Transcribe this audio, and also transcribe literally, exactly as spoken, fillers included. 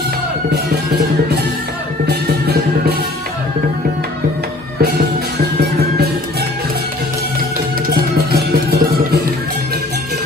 (no speech)